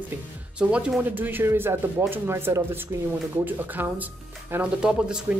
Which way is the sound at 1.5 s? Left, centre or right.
Right.